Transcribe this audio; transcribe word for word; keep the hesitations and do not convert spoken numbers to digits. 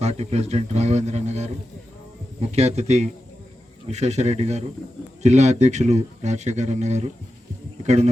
Party president Raghavendra అన్న గారు, ముఖ్య అతిథి విశ్వేశ్వరరెడ్డి గారు, జిల్లా అధ్యక్షులు రాజశేఖర్ అన్న గారు, ఇక్కడ ఉన్న.